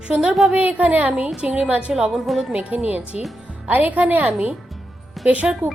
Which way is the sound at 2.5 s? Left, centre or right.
Right.